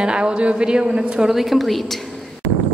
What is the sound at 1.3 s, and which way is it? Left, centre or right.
A woman's voice, centre.